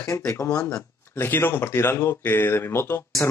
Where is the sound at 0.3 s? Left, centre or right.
Left.